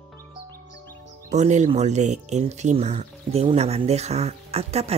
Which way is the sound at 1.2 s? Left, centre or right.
Right.